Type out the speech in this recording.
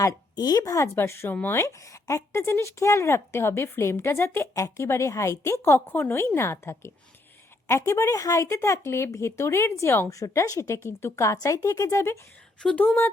আর এই ভাজবার সময় একটা জিনিস খেয়াল রাখতে হবে, ফ্লেমটা যাতে একেবারে হাইতে কখনোই না থাকে। একেবারে হাইতে থাকলে ভেতরের যে অংশটা সেটা কিন্তু কাঁচাই থেকে যাবে, শুধুমাত্র।